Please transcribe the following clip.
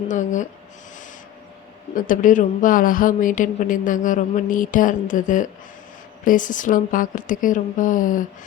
இருந்தாங்க. மற்றபடி ரொம்ப அழகாக மெயின்டைன் பண்ணியிருந்தாங்க. ரொம்ப நீட்டாக இருந்தது. பிளேசஸ்லாம் பார்க்குறதுக்கே ரொம்ப.